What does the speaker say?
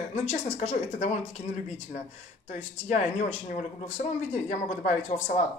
Ну, честно скажу, это довольно-таки на любителя. То есть я не очень его люблю в сыром виде, я могу добавить его в салат.